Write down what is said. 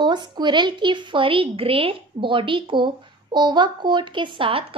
Squirrel की फरी grey body को ओवरकोट के साथ।